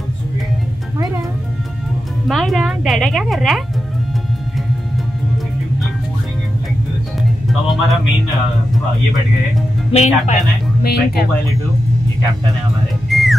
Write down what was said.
मायरा, मायरा, डैडा क्या कर रहा है? तो अब हमारा मेन ये बैठ गए, कैप्टन है, मैं को पायलट हूँ, ये कैप्टन है हमारे।